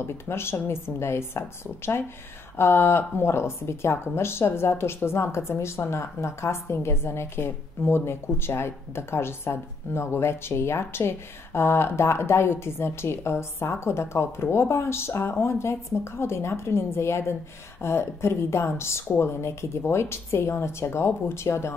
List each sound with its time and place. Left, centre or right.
0.0 s speech: left
2.5 s speech: left